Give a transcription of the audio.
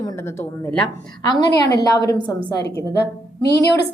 ഉണ്ടെന്ന് തോന്നുന്നില്ല. അങ്ങനെയാണ് എല്ലാവരും സംസാരിക്കുന്നത്. മീനയോട്.